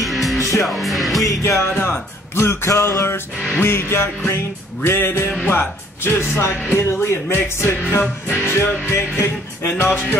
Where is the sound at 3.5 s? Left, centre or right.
Left.